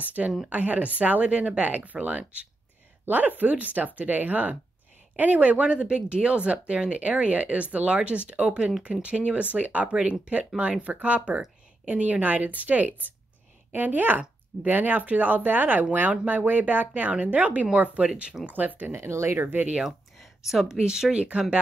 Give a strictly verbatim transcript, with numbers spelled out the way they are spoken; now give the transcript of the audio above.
And I had a salad in a bag for lunch. A lot of food stuff today, huh? Anyway, one of the big deals up there in the area is the largest open, continuously operating pit mine for copper in the United States. And yeah, then after all that, I wound my way back down, and there'll be more footage from Clifton in a later video. So be sure you come back.